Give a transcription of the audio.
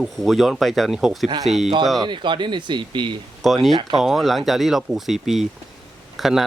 โอ้โหย้อนไปจากนี้64 ก็ ก่อนนี้ใน4 ปี ก่อนนี้อ๋อหลังจากที่เราปลูก4 ปี ขนาด